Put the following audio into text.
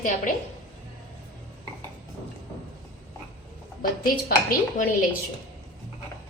આપણે બધી જ પાપડી વણી લઈશું.